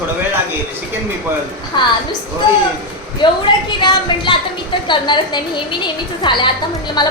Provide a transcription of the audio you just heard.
थोडा वेळ लागेल, शिकेन मी पण. हा, नुसतं एवढं की ना, म्हटलं आता मी तर करणारच नाही, नेहमी नेहमीच झालं. आता म्हटलं मला.